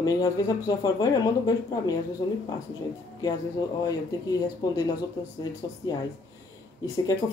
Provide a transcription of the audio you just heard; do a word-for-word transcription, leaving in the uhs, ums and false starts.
Às vezes a pessoa fala: "Vânia, manda um beijo pra mim." Às vezes eu me passo, gente. Porque às vezes eu, olha, eu tenho que responder nas outras redes sociais. E você quer que eu